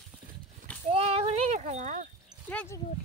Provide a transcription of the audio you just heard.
ए एगो नहीं देखला।